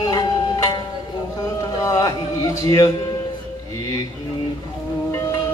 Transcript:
我大情。